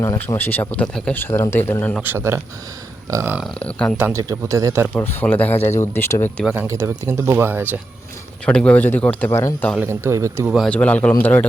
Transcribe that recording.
অনেক সময় সীসা পোতা থাকে। সাধারণত এই ধরনের নকশা দ্বারা তান্ত্রিকরা পুঁতে দেয়। তারপর ফলে দেখা যায় যে উদ্দিষ্ট ব্যক্তি বা কাঙ্ক্ষিত ব্যক্তি কিন্তু বোবা হয়ে যায়। সঠিকভাবে যদি করতে পারেন তাহলে কিন্তু ওই ব্যক্তি বোবা হয়ে যাবে। লাল কলম দ্বারা এটা।